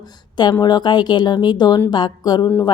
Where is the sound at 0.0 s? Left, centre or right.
Left.